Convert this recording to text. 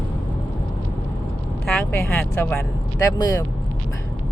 ทางไปหาดสวรรค์แต่มือ